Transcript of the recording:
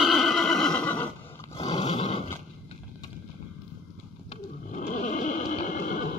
(no speech)